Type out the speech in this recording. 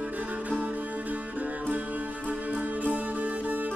(no speech)